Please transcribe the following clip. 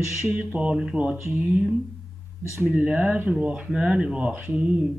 الشيطان الرجيم. بسم الله الرحمن الرحيم.